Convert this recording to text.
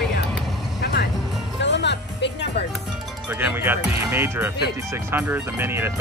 We go. Come on, fill them up. Big numbers. So again, we got the major at 5,600, the mini at